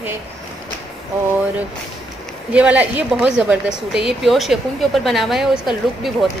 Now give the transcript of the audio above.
है। और ये वाला, ये बहुत ज़बरदस्त सूट है, ये प्योर शिफॉन के ऊपर बना हुआ है और इसका लुक भी बहुत।